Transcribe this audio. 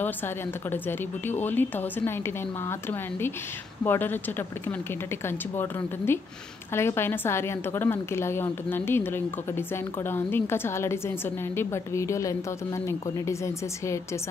Over sorry అంతా కూడా జరీ బుటీ. Only 1099 మాత్రమే అండి. బార్డర్ వచ్చేటప్పటికి మనకి ఏంటంటే కంచి బార్డర్ ఉంటుంది. అలాగే పైన సారీ అంతా కూడా మనకి ఇలాగే ఉంటుందండి. ఇందులో ఇంకొక డిజైన్ కూడా ఉంది. ఇంకా చాలా డిజైన్స్ ఉన్నాయండి. బట్ వీడియోలో ఎంత అవుతుందని నేను కొన్ని డిజైన్స్ షేర్ చేశాను.